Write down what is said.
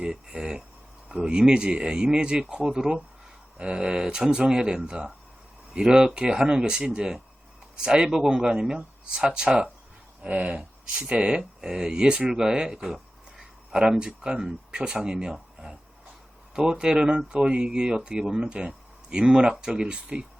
그 이미지 코드로 전송해야 된다. 이렇게 하는 것이 이제 사이버 공간이며 4차 시대의 예술가의 그 바람직한 표상이며 또 때로는 또 이게 어떻게 보면 이제 인문학적일 수도 있고.